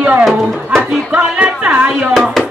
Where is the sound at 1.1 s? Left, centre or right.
Centre.